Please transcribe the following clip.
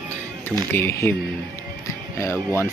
To give him one.